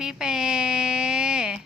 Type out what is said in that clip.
พี่เฟย์